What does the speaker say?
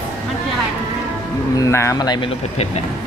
มันคืออะไร น้ำอะไรไม่รู้เผ็ดๆเนี่ย